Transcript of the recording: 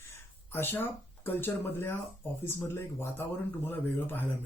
अशा कल्चरमधल्या ऑफिसमधलं एक वातावरण तुम्हाला वेगळं पाहायला मिळतं.